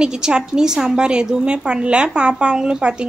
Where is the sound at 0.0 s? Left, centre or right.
Centre.